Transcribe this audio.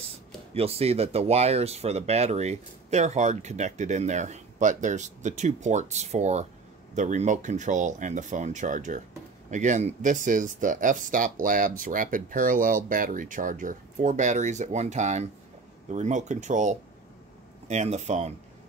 You'll see that the wires for the battery, they're hard connected in there, but there's the two ports for the remote control and the phone charger. Again, this is the FStop Labs Rapid Parallel Battery Charger. Four batteries at one time, the remote control, and the phone.